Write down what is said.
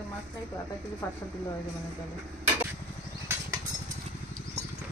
মাছ নাই তো, আধা কেজি পাটশাক দিলে হয়ে যাবে না তাহলে।